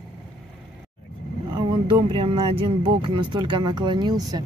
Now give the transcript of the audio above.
А вон дом прям на один бок настолько наклонился.